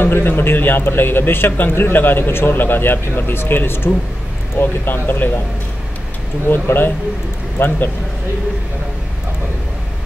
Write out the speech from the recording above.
Concrete material यहाँ पर लगेगा। बेशक कंक्रीट लगा दे, कुछ और लगा दे, आपकी मर्जी। Scale is 2, okay काम कर लेगा। 2 बहुत बड़ा है, 1 कर।